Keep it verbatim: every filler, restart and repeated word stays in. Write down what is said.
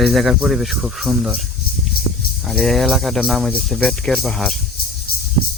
এই জায়গার পরিবেশ খুব সুন্দর। আর এই এলাকাটার নাম হইতেছে বেটকের পাহাড়।